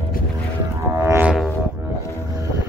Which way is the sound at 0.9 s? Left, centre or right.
Right.